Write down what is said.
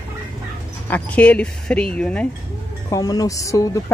Aquele frio, né? Como no sul do